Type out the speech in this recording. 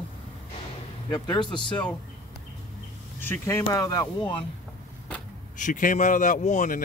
Yep, there's the cell. She came out of that one. She came out of that one, and